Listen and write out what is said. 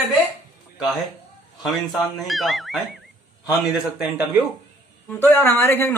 बे? काहे, हम इंसान नहीं का हैं? हम नहीं दे सकते इंटरव्यू? तुम तो यार हमारे।